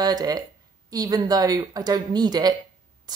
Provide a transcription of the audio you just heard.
it, even though I don't need it.